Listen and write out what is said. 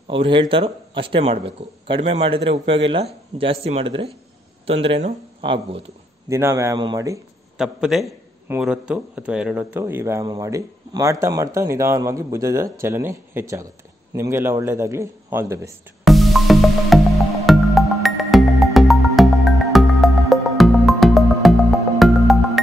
ಅವ್ರು ಹೇಳ್ತಾರೋ ಅಷ್ಟೇ ಮಾಡಬೇಕು. ಕಡಿಮೆ ಮಾಡಿದರೆ ಉಪಯೋಗ ಇಲ್ಲ, ಜಾಸ್ತಿ ಮಾಡಿದರೆ ತೊಂದರೆನೂ ಆಗ್ಬೋದು. ದಿನ ವ್ಯಾಯಾಮ ಮಾಡಿ, ತಪ್ಪದೆ 3 ಹೊತ್ತು ಅಥವಾ 2 ಹೊತ್ತು ಈ ವ್ಯಾಯಾಮ ಮಾಡಿ. ಮಾಡ್ತಾ ಮಾಡ್ತಾ ನಿಧಾನವಾಗಿ ಭುಜದ ಚಲನೆ ಹೆಚ್ಚಾಗುತ್ತೆ. ನಿಮಗೆಲ್ಲ ಒಳ್ಳೆಯದಾಗಲಿ. All the best.